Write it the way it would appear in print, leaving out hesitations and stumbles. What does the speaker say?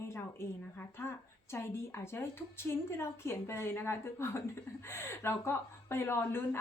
เราเองนะคะ ถ้าใจดีอาจจะได้ทุกชิ้นที่เราเขียนไปเลยนะคะ ทุกคน เราก็ไปรอลุ้น